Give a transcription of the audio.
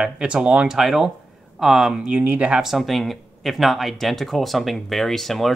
It's a long title. You need to have something, if not identical, something very similar.